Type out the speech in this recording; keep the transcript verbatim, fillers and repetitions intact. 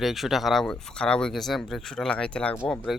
Break শুটা খারাপ খারাপ হয়ে গেছে, ব্রেক শুটা লাগাইতে লাগবো। ব্রেক।